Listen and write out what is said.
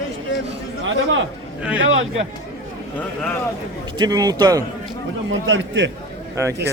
Adama. Ne var? Bitti mi muhtarım? Hocam mantar bitti. Ha.